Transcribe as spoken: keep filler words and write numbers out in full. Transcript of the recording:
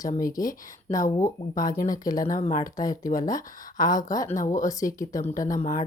ಪಂಚಮಿಗೆ ನಾವು ಬಾಗಿಣಕ್ಕೆಲ್ಲನ ಮಾಡ್ತಾ ಇರ್ತೀವಲ್ಲ, ಆಗ ನಾವು ಹಸಿ ಅಕ್ಕಿ ತಮಟನ ಮಾಡಿ.